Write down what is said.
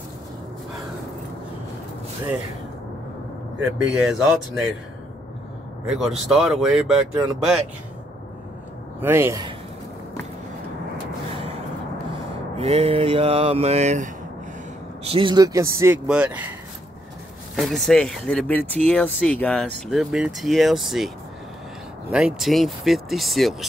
Man, that big ass alternator. There go the starter way back there in the back. Man. Yeah, y'all, man. She's looking sick, but like I say, a little bit of TLC, guys. A little bit of TLC. 1950 Silver.